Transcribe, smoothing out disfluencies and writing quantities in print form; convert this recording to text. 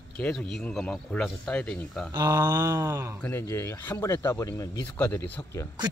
계속 익은 것만 골라서 따야 되니까. 아. 근데 이제 한 번에 따버리면 미숙과들이 섞여.